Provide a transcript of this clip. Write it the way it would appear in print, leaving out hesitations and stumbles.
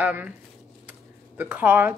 the card.